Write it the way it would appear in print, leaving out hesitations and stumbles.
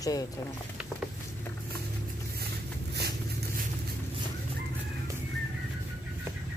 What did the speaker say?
Chế thế này.